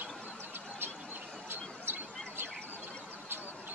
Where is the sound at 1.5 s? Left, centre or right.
Right.